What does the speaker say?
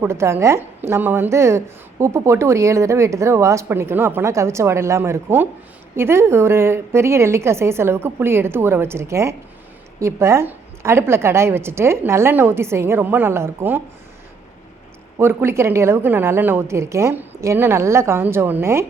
கொடுத்தாங்க. நம்ம வந்து உப்பு போட்டு ஒரு 7 தடவை 8 தடவை வாஷ் பண்ணிக்கணும். அப்போனா கவிச்ச வாடை இல்லாமல் இருக்கும். இது ஒரு பெரிய நெல்லிக்காய் சைஸ் அளவுக்கு புளி எடுத்து ஊற வச்சுருக்கேன். இப்போ அடுப்பில் கடாய் வச்சுட்டு நல்லெண்ணெய் ஊற்றி செய்யுங்க, ரொம்ப நல்லாயிருக்கும். ஒரு குழிக்கரண்டி அளவுக்கு நான் நல்லெண்ணெய் ஊற்றிருக்கேன். எண்ணெய் நல்லா காஞ்ச உடனே.